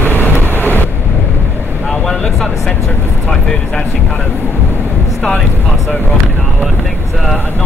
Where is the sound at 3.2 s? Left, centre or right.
Centre.